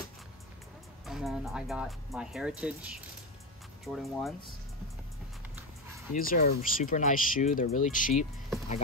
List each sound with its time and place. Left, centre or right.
1.0 s speech: centre
6.1 s speech: left